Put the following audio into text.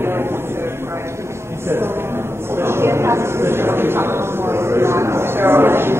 He said,